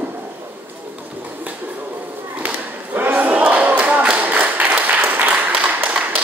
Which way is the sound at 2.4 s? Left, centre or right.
Right.